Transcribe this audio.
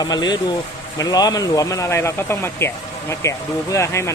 มาลื้อดูเหมือนล้อมันหลวมมันอะไรเราก็ต้องมาแกะดูเพื่อให้มัน